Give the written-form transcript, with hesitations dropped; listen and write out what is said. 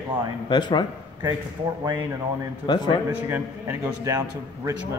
Line. That's right. Okay, to Fort Wayne and on into Flint, That's right. Michigan, and it goes down to Richmond.